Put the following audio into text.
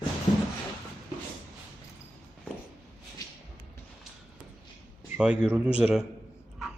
Ray görüldüğü üzere.